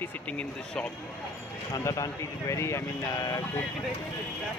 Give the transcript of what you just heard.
Sitting in the shop, and that auntie is very, I mean, good.